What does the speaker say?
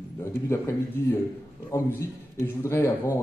Un début d'après-midi en musique. Et je voudrais, avant